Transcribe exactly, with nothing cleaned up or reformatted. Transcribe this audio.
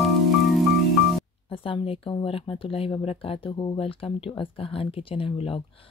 अस्सलाम वालेकुम वरहमतुल्लाहि वबरकातुहू। Welcome to Azka Khan kitchen and vlog.